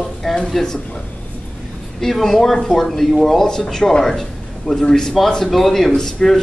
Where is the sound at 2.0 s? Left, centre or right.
Centre.